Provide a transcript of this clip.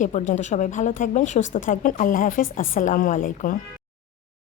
সে পর্যন্ত সবাই ভালো থাকবেন, সুস্থ থাকবেন। আল্লাহ হাফেজ। আসসালামু আলাইকুম।